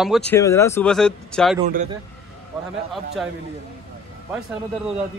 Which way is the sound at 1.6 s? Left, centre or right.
Right.